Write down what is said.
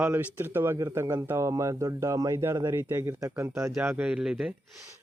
ಬಹಳ ವಿಸ್ತೃತವಾಗಿರ್ತಕ್ಕಂಥ ದೊಡ್ಡ ಮೈದಾನದ ರೀತಿಯಾಗಿರ್ತಕ್ಕಂಥ ಜಾಗ ಇಲ್ಲಿದೆ.